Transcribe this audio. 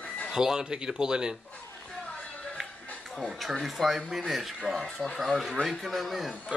How long did it take you to pull that in? Oh, 35 minutes, bro. Fuck, I was raking them in.